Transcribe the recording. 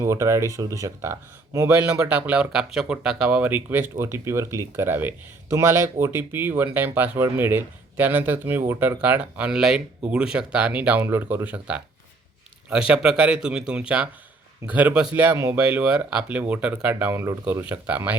Voter ID शोधू शकता. Mobile number टाकल्यावर कॅप्चा कोड टाकावा व रिक्वेस्ट OTPवर क्लिक करावे. तुम्हाला एक OTP, one time password मिळेल. त्यानंतर तुम्ही voter card online उघडू शकता आणि डाउनलोड करू शकता. अशा प्रकारे तुम्ही तुमच्या घरबसल्या मोबाईलवर आपले voter card download करू शकता. माहिती.